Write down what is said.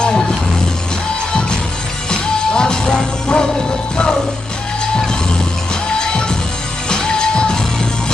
Last round for Colton, let's go.